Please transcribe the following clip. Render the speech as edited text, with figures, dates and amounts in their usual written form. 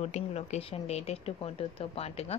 Shooting location latest ఫోటోతో పాటుగా.